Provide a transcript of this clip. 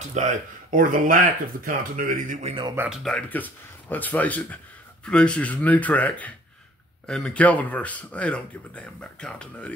Today, or the lack of the continuity that we know about today, because let's face it, producers of New Trek and the Kelvinverse, they don't give a damn about continuity.